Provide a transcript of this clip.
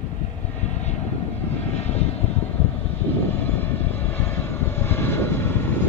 (no speech)